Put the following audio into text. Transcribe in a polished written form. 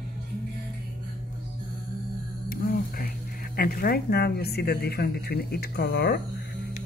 Okay, and right now you see the difference between each color.